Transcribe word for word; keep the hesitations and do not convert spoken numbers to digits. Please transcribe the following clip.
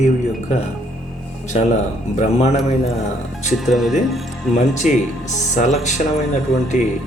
యొక్క చాలా బ్రహ్మాండమైన చిత్రం ఇది. మంచి సలక్షణమైనటువంటి.